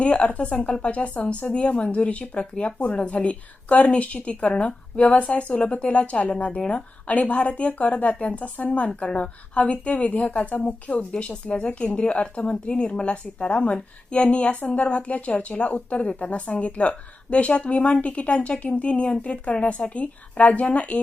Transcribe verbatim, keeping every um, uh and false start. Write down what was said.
अर्थसंकल्पाच्या संसदीय मंजुरीची प्रक्रिया पूर्ण झाली. कर निश्चिती करणं, व्यवसाय सुलभतेला चालना देणं आणि भारतीय करदात्यांचा सन्मान करणं हा वित्तीय विधेयकाचा मुख्य उद्देश असल्याचं केंद्रीय अर्थमंत्री निर्मला सीतारामन यांनी यासंदर्भातल्या चर्चेला उत्तर देताना सांगितलं. देशात विमान तिकिटांच्या किमती नियंत्रित करण्यासाठी राज्यांना.